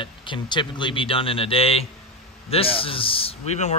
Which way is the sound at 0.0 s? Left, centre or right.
Centre.